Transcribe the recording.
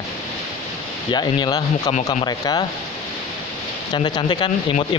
Ya, inilah muka-muka mereka. Cantik-cantik kan, imut-imut.